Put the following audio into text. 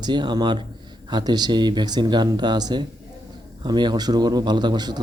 আমার হাতে সেই ভ্যাকসিন গানটা আছে। আমি এখন শুরু করব। ভালো থাকবেন, সুস্থ।